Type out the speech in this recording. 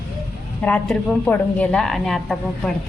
रात्री पण पडून गेला आणि आता पण पडते.